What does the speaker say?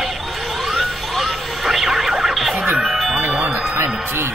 I think Bonnie wanted the time, but geez.